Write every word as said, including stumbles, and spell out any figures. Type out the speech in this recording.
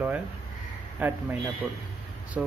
Lawyer at Mylapore. So.